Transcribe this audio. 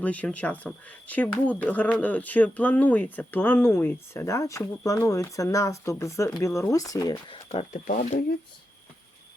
Найближчим часом. Чи планується, да? Чи планується наступ з Білорусі? Карти падають.